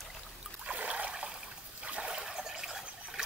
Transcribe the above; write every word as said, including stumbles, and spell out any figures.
(no speech)